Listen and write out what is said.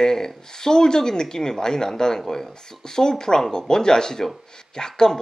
소울적인 느낌이 많이 난다는 거예요. Soulful한 거 뭔지 아시죠? 약간.